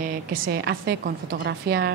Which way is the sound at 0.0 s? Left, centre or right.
Right.